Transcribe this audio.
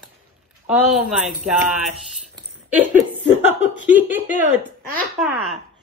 Oh my gosh. It is so cute. Ah.